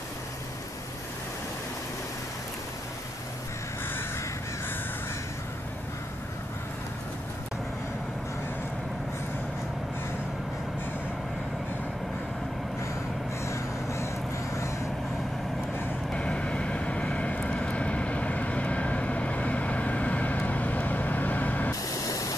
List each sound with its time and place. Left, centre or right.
13.5 s vehicle: left
16.1 s vehicle: centre
21.8 s vehicle: left